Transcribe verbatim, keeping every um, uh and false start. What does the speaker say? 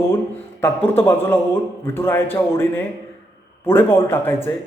होऊन, तात्पुरतं बाजूला होऊन विठुरायाच्या ओढीने पुढे पाऊल टाकायचंय.